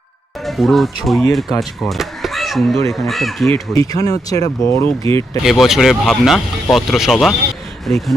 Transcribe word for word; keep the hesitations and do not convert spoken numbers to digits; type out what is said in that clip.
পুরো ছইয়ের কাজ করা সুন্দর। এখানে একটা গেট, এখানে হচ্ছে একটা বড় গেট। এবছরের ভাবনা পত্রসভা। আর এখানে।